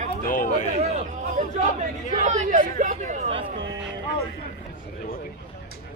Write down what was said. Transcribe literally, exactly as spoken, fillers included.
No way. He's dropping, he's dropping, yeah, he's dropping. Is it working?